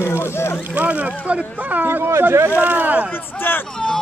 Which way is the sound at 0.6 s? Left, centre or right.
Right.